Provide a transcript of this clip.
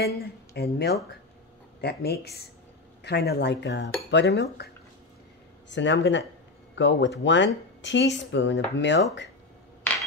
And milk, that makes kind of like a buttermilk. So now I'm gonna go with 1 teaspoon of milk.